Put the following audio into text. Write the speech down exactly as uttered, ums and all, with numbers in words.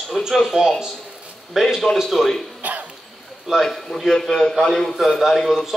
Ritual forms based on the story, like Mudiyettu, Kaliuttu, Darigavadam.